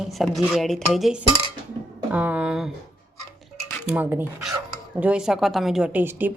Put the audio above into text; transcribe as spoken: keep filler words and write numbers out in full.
સબ્જી રેડી થઈ જઈશે મગની. જોઈ શકો તમે, જો ટેસ્ટી.